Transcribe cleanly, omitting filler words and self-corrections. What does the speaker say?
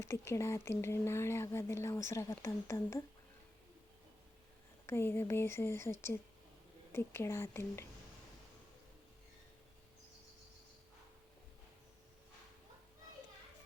ತಿಕ್ಕಿಡಾತೀನಿ ರೀ. ನಾಳೆ ಆಗೋದಿಲ್ಲ ಅವಸರ ಆಗತ್ತಂತಂದು ಅದಕ್ಕೆ ಈಗ ಬೇಯಿಸಿ ಸ್ವಚ್ಛ ತಿಕ್ಕಿಡಾತೀನಿ ರೀ.